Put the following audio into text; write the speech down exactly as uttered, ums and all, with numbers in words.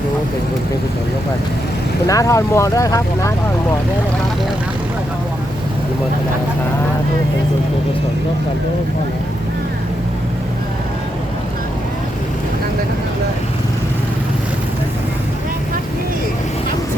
ธุเป็นบุญเป็นกุศลร่วมกัน คุณน้าถอดหมวกด้วยครับคุณน้าถอดหมวกด้วยนะครับเนี่ย อนุโมทนาสาธุเป็นบุญเป็นกุศลร่วมกันทุกท่านนะ นั่งเลยนั่งเลย